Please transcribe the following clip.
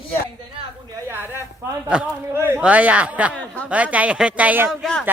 เฮ้ย อย่า เฮ้ย ใจเย็น ใจเย็น